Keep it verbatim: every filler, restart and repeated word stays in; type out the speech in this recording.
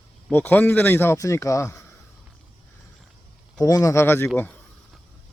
뭐 걷는 데는 이상 없으니까 보봉산 가가지고.